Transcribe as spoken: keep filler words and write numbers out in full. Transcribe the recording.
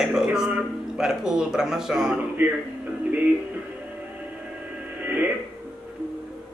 Post by the pool, but I'm not sure. Here, T V. Babe?